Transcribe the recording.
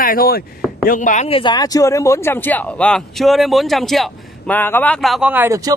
Này thôi, nhưng bán cái giá chưa đến 400 triệu. Vâng, chưa đến 400 triệu mà các bác đã có ngày được chiếc.